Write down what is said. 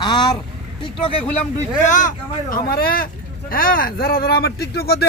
আর টিকটকে খুলাম দুইটা আমারে, হ্যাঁ, যারা যারা আমার টিকটক।